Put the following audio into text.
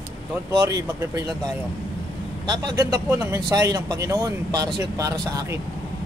Don't worry, magpe-pray lang tayo. Napakaganda po ng mensahe ng Panginoon para sa iyo at para sa akin.